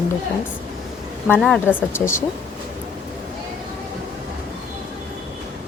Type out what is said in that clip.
Friends. మన address వచ్చేసి.